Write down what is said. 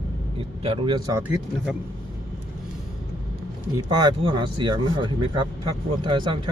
นี่จากโรงเรียนสาธิตนะครับ มีป้ายผู้หาเสียงนะครับเห็นไหมครับพรรครวมไทยสร้างชาติ